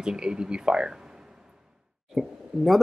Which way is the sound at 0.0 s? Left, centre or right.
Centre.